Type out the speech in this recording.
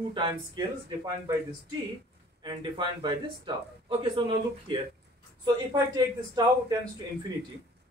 Time scales defined by this t and defined by this tau. Okay, so now look here. So if I take this tau tends to infinity,